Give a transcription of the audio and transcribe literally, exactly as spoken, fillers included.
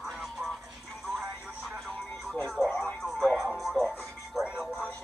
Stop, stop, stop, stop, stop.